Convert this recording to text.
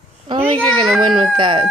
I don't think you're going to win with that.